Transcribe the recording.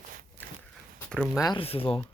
Примерзло.